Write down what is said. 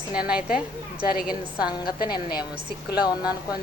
నిన్నైతే జరిగిన సంగతి, నిన్నేమో సిక్కులో ఉన్నాను.